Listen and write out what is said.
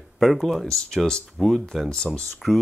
Pergola is just wood and some screws.